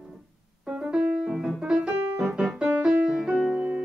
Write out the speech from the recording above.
(no speech)